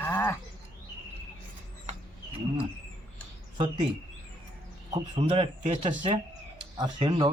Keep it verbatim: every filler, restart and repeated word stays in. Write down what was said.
হুম, সত্যি খুব সুন্দর টেস্ট এসছে আর সেন্টও।